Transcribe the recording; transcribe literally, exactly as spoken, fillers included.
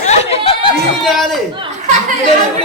ഇത് ഞാനേ.